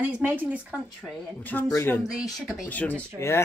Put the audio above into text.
And it's made in this country and it comes from the sugar beet industry.